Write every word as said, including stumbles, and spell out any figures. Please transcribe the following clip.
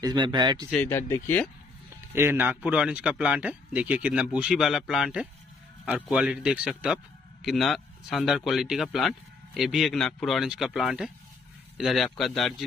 इसमें वैरायटी से इधर देखिए, ये नागपुर ऑरेंज का प्लांट है। देखिए कितना बूशी वाला प्लांट है और क्वालिटी देख सकते हो आप, कितना शानदार क्वालिटी का प्लांट। ये भी एक नागपुर ऑरेंज का प्लांट है। इधर है आपका दार्जिलिंग।